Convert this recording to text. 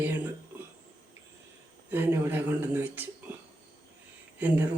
ഞാനിവിടെ കൊണ്ടുവന്ന് വെച്ചു. എന്റെ.